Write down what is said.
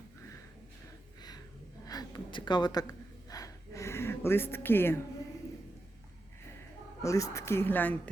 Цікаво так. Листки. Листки, гляньте.